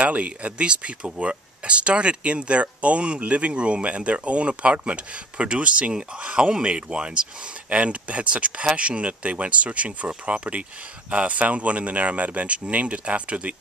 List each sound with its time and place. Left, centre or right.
0.0 s speech: right